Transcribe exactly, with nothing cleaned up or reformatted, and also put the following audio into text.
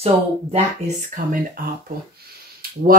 So that is coming up.